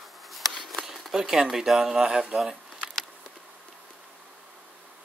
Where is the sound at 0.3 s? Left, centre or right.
Centre.